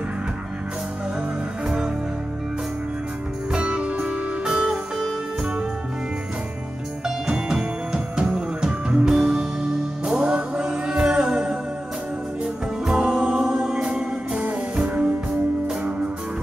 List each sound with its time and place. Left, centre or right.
3.5 s music: centre
7.2 s music: centre
12.8 s music: centre